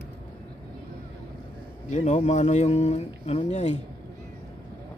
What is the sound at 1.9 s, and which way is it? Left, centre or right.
Speech, left.